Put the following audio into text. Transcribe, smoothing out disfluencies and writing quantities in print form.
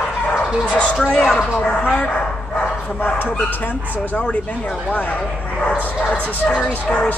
He was a stray out of Baldwin Park from October 10th, so he's already been here a while. And it's a scary, scary